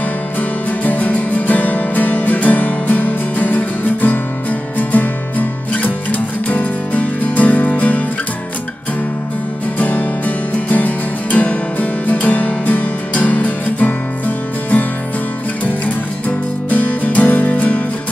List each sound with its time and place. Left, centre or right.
0.4 s music: left
9.8 s music: left
16.3 s music: left